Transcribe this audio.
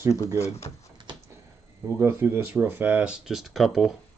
Super good. We'll go through this real fast. Just a couple.